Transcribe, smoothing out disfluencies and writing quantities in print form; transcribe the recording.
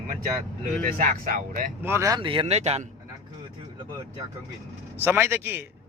มันจะเหลือแต่ซากเสาเด้ บ่ทันได้เห็นเด้อาจารย์ อันนั้นคือถือระเบิดจากเครื่องบิน สมัยตะกี้